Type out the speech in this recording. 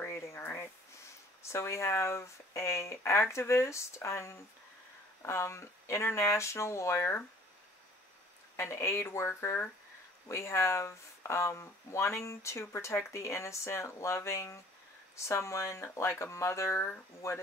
Reading, alright? So we have a activist, an international lawyer, an aid worker. We have wanting to protect the innocent, loving someone like a mother would.